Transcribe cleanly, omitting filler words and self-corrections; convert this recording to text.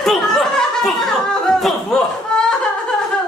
不服，不服，不服！